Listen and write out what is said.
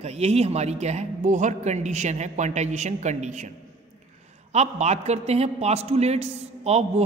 यही हमारी क्या है, बोहर कंडीशन है, क्वांटाइजेशन कंडीशन। अब बात करते हैं पास्टुलेट्स ऑफ।